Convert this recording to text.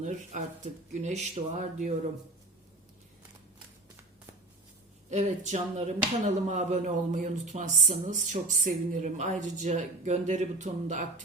Artık güneş doğar diyorum. Evet canlarım, kanalıma abone olmayı unutmazsanız çok sevinirim. Ayrıca gönderi butonunda aktif.